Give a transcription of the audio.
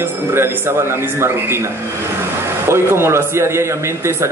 Realizaba la misma rutina. Hoy, como lo hacía diariamente, salió.